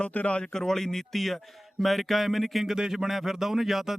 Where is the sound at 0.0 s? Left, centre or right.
Left.